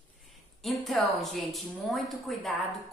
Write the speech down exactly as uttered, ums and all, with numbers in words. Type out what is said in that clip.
Então, gente, muito cuidado.